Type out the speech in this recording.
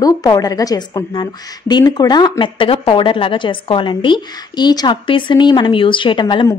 పౌడర్గా చేసుకుంటున్నాను. దీన్ని కూడా మెత్తగా పౌడర్ లాగా చేసుకోవాలండి. ఈ చాక్ పీస్ని మనం యూజ్ చేయటం వల్ల